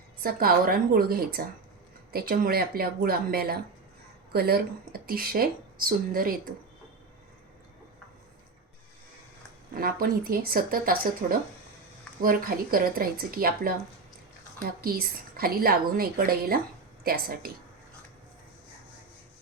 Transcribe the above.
असा गावरान गूळ घ्यायचा, त्याच्यामुळे आपल्या गुळ आंब्याला कलर अतिशय सुंदर येतो. आणि आपण इथे सतत असं थोडं वर खाली करत राहायचं की आपला ह्या किस खाली लागू नये कढईला, त्यासाठी.